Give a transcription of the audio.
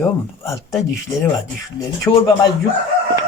Altta dişleri var, dişleri. Çorbam azıcık.